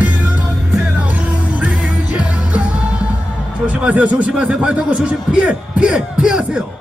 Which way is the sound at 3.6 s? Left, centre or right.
Right.